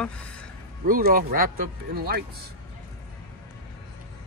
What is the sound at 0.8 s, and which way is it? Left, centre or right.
Speech, right.